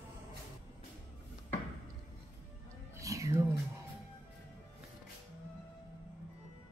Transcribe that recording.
Yo.